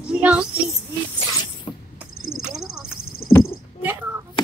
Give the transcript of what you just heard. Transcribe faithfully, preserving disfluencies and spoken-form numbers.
We already did that. Get off. Get off.